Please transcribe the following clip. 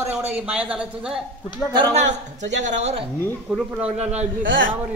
एवढं माया झालं तुझं? कुठल्या घरावर? तुझ्या घरावर. मी कुलूप लावलेला आहे, मी घरावर.